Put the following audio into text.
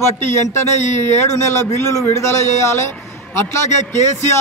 కాబట్టి వెంటనే ఈ 7 నెలల బిల్లులు విడుదల చేయాలి. అట్లాగే కేసీఆర్.